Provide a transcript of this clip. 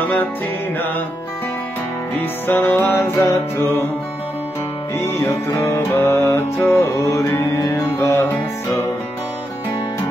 Mattina mi sono alzato, io ho trovato l'invasor.